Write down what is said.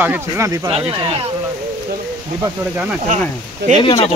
आगे चलना दीपक, आगे चलना। दीपक थोड़ा जाना, चलना है।